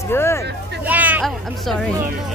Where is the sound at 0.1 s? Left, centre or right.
Centre.